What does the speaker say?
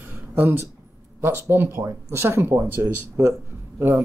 And that's one point. The second point is that